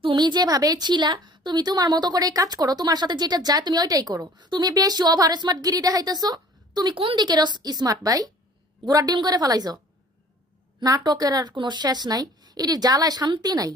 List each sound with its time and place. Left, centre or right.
0.0 s a woman's voice: right
4.7 s a woman's voice: right
10.8 s a woman's voice: right
11.5 s a woman's voice: right